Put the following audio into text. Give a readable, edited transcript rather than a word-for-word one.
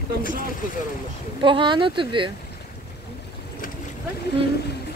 Там жарко зараз в машині. Погано тобі?